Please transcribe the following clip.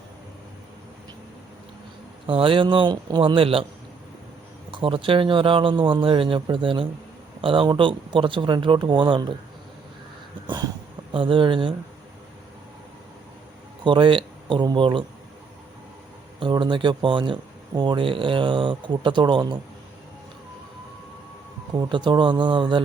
ആദ്യമൊന്നും വന്നില്ല. കുറച്ച് കഴിഞ്ഞ് ഒരാളൊന്ന് വന്നു കഴിഞ്ഞപ്പോഴത്തേന് അതങ്ങോട്ട് കുറച്ച് ഫ്രണ്ടിലോട്ട് പോകുന്നുണ്ട്. അത് കഴിഞ്ഞ് കുറേ ഉറുമ്പുകൾ എവിടെ നിന്നൊക്കെയോ പാഞ്ഞ് ഓടി കൂട്ടത്തോടെ വന്നു. കൂട്ടത്തോടെ വന്ന്.